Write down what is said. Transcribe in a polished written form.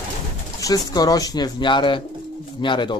Wszystko rośnie w miarę dobrze.